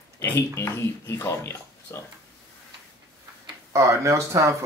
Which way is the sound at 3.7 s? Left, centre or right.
Right.